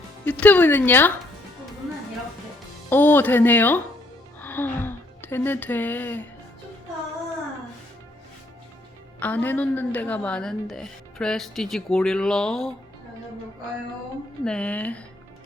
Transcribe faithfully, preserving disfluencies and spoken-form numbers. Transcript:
유튜브는요? 유튜브는 이렇게. 오, 되네요. 되네, 돼. 좋다. 안 해놓는 데가 많은데. 프레스티지 고릴라. 잘 볼까요? 네.